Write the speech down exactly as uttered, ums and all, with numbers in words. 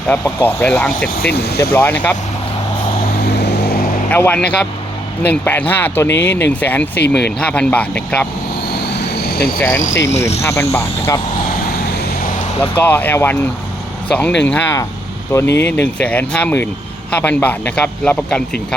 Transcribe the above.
แล้วประกอบและล้างเสร็จสิ้นเรียบร้อยนะครับ แอล วัน นะครับ หนึ่งแปดห้า ตัวนี้ หนึ่งแสนสี่หมื่นห้าพัน บาทนะครับ หนึ่งแสนสี่หมื่นห้าพัน บาทนะครับ แล้วก็ แอล วัน สองหนึ่งห้า ตัวนี้ หนึ่งแสนห้าหมื่นห้าพัน บาทนะครับ รับประกันสินค้า